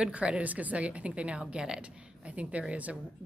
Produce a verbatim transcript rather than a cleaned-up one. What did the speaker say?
Credit is because I think they now get it. I think there is a